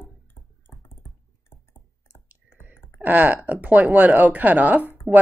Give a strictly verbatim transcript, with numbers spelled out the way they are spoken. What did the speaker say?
At a zero point one zero cutoff, what